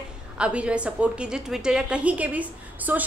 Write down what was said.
अभी जो है सपोर्ट कीजिए। ट्विटर या कहीं के भी सोशल।